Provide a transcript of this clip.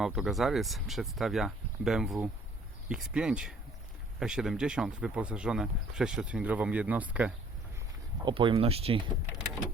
Autogazarys przedstawia BMW X5 E70 wyposażone w sześciocylindrową jednostkę o pojemności.